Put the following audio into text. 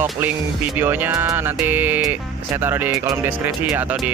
Link videonya nanti saya taruh di kolom deskripsi atau di